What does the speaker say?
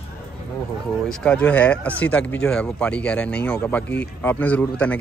ओ हो, इसका जो है 80 तक भी जो है वो पारी कह रहा है नहीं होगा। बाकी आपने ज़रूर बताना।